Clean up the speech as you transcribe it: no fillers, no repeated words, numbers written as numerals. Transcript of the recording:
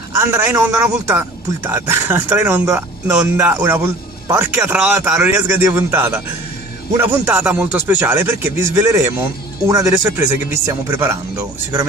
Andrà in onda una puntata. Andrà in onda una puntata. Porca trota, non riesco a dire puntata. Una puntata molto speciale perché vi sveleremo una delle sorprese che vi stiamo preparando. Sicuramente.